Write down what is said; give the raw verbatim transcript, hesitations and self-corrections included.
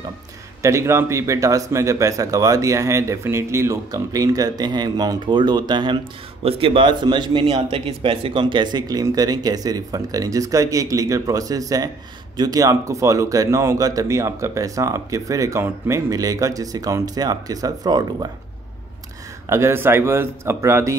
Telegram prepaid task में अगर पैसा गंवा दिया है, डेफिनेटली लोग कंप्लेन करते हैं, अमाउंट होल्ड होता है, उसके बाद समझ में नहीं आता कि इस पैसे को हम कैसे क्लेम करें, कैसे रिफंड करें, जिसका कि एक लीगल प्रोसेस है जो कि आपको फॉलो करना होगा, तभी आपका पैसा आपके फिर अकाउंट में मिलेगा जिस अकाउंट से आपके साथ फ्रॉड हुआ है। अगर साइबर अपराधी।